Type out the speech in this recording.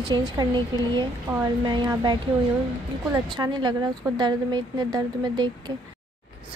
Change करने के लिए और मैं यहाँ बैठी हुई हूँ। बिल्कुल अच्छा नहीं लग रहा उसको दर्द में, इतने दर्द में देख के।